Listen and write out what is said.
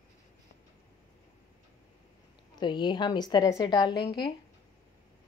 तो ये हम इस तरह से डाल लेंगे।